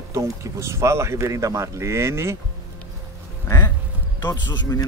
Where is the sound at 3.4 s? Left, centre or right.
Left.